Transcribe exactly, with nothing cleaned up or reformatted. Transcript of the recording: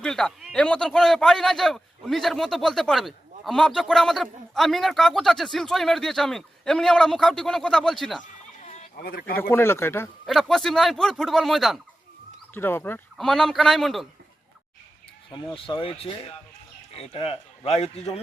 বিলটা। এই মতন কোনো ব্যাপারই না যে নিজের মতো বলতে পারবে। মাপজোক করে আমাদের আমিনের কাগজ আছে, সিলসই মেরে দিয়েছে আমিন। এমনি আমরা মুখাউটি কোনো কথা বলছি না। এটা কোন এলাকা এটা? এটা পশ্চিম নারায়ণপুর ফুটবল ময়দান। কি নাম আপনার? আমার নাম কানাই মণ্ডল। সমস্যা হয়েছে, এটা রায়তি জমি।